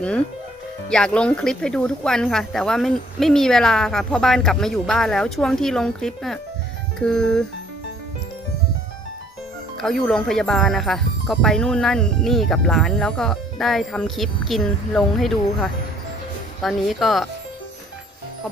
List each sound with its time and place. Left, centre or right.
0.0 s speech: centre
9.7 s speech: centre